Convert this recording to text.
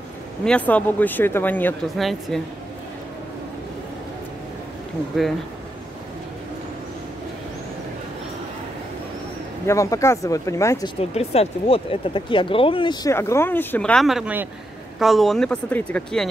У меня, слава богу, еще этого нету, знаете. Как бы... Я вам показываю, понимаете, что вот представьте, вот это такие огромнейшие, огромнейшие мраморные колонны. Посмотрите, какие они.